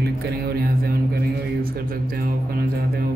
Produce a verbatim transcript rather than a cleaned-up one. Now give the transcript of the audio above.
Click करेंगे और यहाँ से ऑन करेंगे और यूज़ कर सकते हैं। ऑफ करना चाहते हैं।